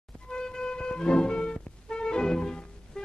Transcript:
(no speech)